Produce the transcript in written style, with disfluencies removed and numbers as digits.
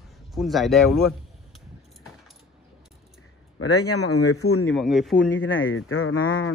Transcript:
Phun giải đều luôn. Và đây nha, mọi người phun thì mọi người phun như thế này cho nó.